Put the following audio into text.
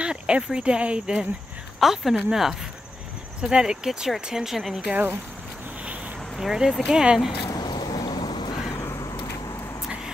Not every day, then often enough so that it gets your attention and you go, there it is again.